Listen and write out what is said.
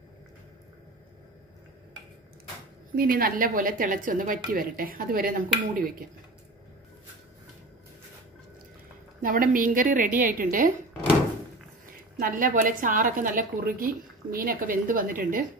ഇതിനി നല്ലപോലെ തിളച്ചൊന്ന് വറ്റി വരട്ടെ. അതുവരെ നമുക്ക് മൂടി വയ്ക്കാം. നമ്മുടെ മീൻകറി റെഡി ആയിട്ടുണ്ട്. നല്ല പോലെ ചാറൊക്കെ നല്ല കുറുകി മീനൊക്കെ വെന്ത് വന്നിട്ടുണ്ട്.